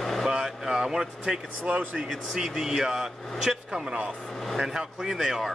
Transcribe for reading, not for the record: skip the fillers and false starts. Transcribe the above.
But I wanted to take it slow so you could see the chips coming off and how clean they are.